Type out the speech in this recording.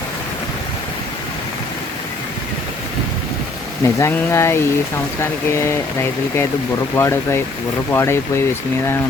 నిజంగా ఈ సంవత్సరానికి రైతులకైతే బుర్ర పాడైపోయే విషయం ఏదైనా.